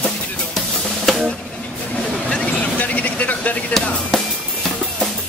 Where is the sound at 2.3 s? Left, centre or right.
Left.